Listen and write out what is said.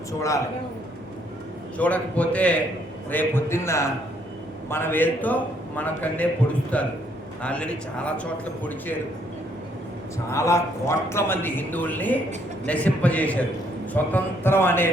చూడాలి. చూడకపోతే రేపొద్దున్న మన వేలుతో మన కన్నే పొడుస్తారు. ఆల్రెడీ చాలా చోట్ల పొడిచారు, చాలా కోట్ల మంది హిందువుల్ని నశింపజేశారు. స్వతంత్రం అనే.